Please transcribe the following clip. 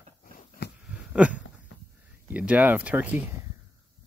You jive turkey.